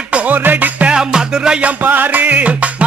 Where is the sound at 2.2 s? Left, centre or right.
Right.